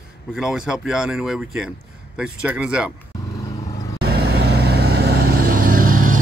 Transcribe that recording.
We can always help you out in any way we can. Thanks for checking us out.